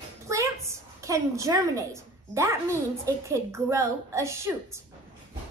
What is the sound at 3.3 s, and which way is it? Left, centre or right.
A woman's voice, centre.